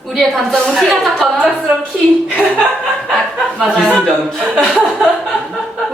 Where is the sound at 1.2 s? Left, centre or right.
Centre.